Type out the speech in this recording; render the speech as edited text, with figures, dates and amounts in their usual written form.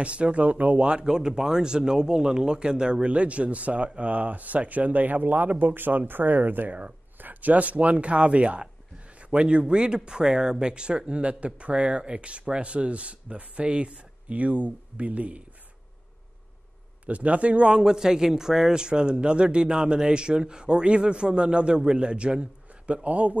I still don't know what, go to Barnes & Noble and look in their religion section. They have a lot of books on prayer there. Just one caveat. When you read a prayer, make certain that the prayer expresses the faith you believe. There's nothing wrong with taking prayers from another denomination or even from another religion, but always